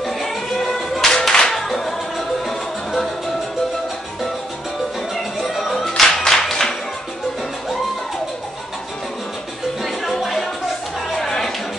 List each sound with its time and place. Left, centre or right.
0.0 s music: centre
5.4 s music: centre
9.8 s music: centre
11.1 s a sound: centre